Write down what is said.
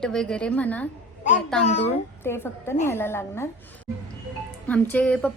वगैरे म्हणा, ते तांदूळ ते फक्त न्यायला लागणार. आमचे पप्पा.